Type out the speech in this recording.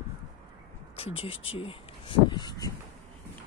36.